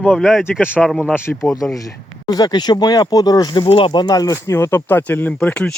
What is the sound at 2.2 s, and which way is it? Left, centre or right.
Speech, left.